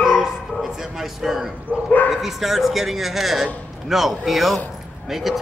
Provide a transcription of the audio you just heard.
Loose, it's at my sternum. If he starts getting ahead, no, heel, make it.